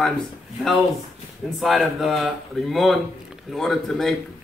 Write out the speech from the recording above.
Times bells inside of the rimon in order to make